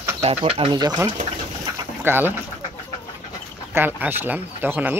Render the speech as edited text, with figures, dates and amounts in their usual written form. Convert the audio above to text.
তারপর আমি যখন কাল আসলাম তখন আমি।